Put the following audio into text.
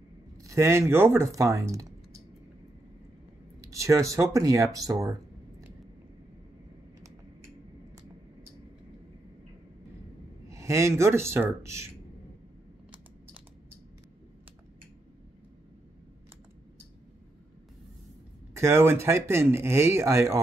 Then go over to Find. Just open the App Store. And go to search. Go and type in